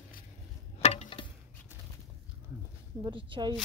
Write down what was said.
بری چای.